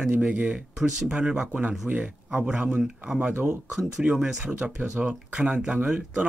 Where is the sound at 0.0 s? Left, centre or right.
Right.